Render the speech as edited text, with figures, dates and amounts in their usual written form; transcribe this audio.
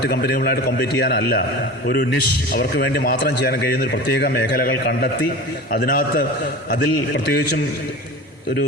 കമ്പനികളുമായിട്ട് compete ചെയ്യാനല്ല, ഒരു നിഷ്, അവർക്ക് വേണ്ടി മാത്രം ചെയ്യാൻ കഴിയുന്ന ഒരു പ്രത്യേക മേഖലകൾ കണ്ടെത്തി അതിൽ പ്രത്യേകിച്ചും ഒരു.